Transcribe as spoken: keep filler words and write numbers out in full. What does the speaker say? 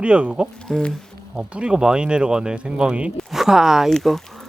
뿌리야 그거? 응. 아, 뿌리가 많이 내려가네 생강이. 와, 이거.